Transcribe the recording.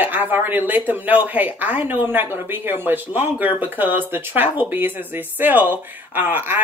I've already let them know, hey, I know I'm not going to be here much longer because the travel business itself, I